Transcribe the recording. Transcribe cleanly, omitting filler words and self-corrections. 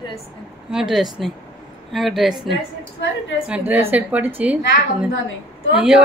ହଁ, ଡ୍ରେସ୍ ନାହିଁ, ହଁ, ଡ୍ରେସ୍ ନାହିଁ, ହଁ, ଡ୍ରେସ୍ ସେଠି ପଡ଼ିଛି। ଇଏ।